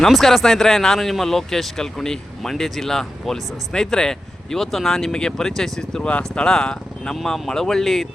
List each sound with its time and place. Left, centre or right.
0.1 s speech: centre